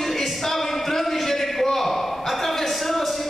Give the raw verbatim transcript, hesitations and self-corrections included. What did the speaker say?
Estava entrando em Jericó, atravessando a cidade.